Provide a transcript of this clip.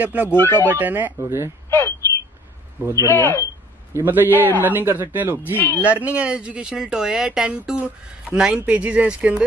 अपना गो का बटन है। ओके, बहुत बढ़िया। ये मतलब ये लर्निंग कर सकते हैं लोग। जी, learning and educational toy है। 10 to 9 pages है इसके अंदर।